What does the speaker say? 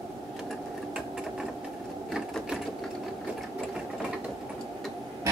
(no speech)